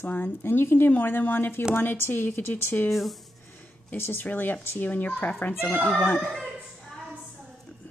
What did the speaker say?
One. And you can do more than one if you wanted to. You could do two. It's just really up to you and your preference and what you want.